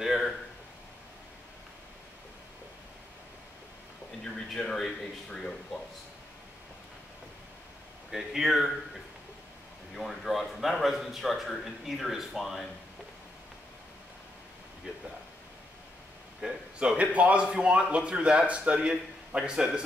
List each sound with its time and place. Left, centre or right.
0.0 s a sound: centre
4.2 s speech: centre
8.1 s a man's voice: centre
9.9 s a man's voice: centre
16.3 s a man's voice: centre